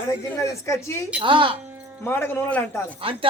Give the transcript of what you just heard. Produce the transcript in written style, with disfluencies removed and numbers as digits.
గిన్నె తీసుకొచ్చి మాడకు నూనెలు అంటారు. అంటే.